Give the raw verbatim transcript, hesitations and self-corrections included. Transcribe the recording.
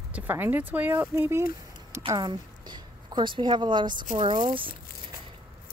To find its way out, maybe. Um, of course, we have a lot of squirrels.